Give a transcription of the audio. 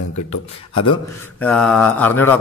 കിട്ടും. അത് അറിഞ്ഞൂടാ.